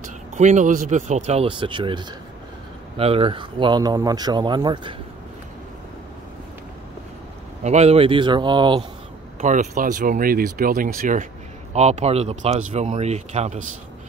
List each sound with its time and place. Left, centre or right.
0.0 s speech: right
7.6 s speech: right
9.4 s speech: right